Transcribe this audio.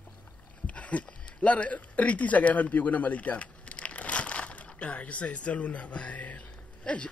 La re itisa kae gampieno na malaitang? Ah, ke sa etsa lona ba hela.